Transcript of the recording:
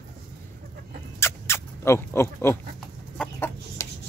Oh, oh, oh.